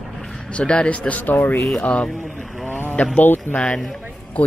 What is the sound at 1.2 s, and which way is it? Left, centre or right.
Speech, left.